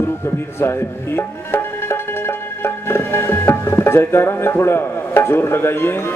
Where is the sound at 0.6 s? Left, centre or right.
Left.